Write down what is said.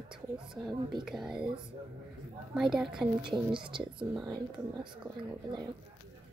Tulsa because my dad kind of changed his mind from us going over there.